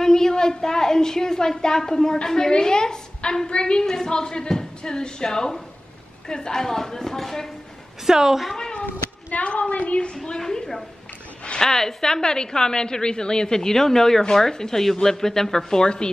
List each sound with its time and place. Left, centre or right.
0.0 s a woman's voice: centre
8.0 s a woman's voice: centre
8.8 s a woman's voice: left
10.2 s a woman's voice: centre